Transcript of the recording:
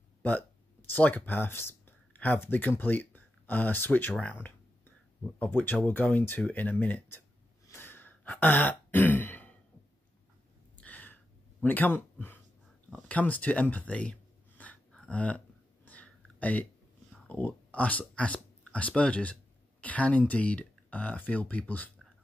But psychopaths have the complete switch around, of which I will go into in a minute. When it comes to empathy, us Asperger's can indeed feel people's